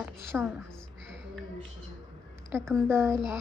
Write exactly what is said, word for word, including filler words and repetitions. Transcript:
Bir şey olmaz. Bakın böyle.